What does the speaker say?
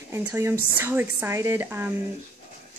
And tell you I'm so excited.